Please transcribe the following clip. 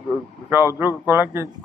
Kao druga koleginica.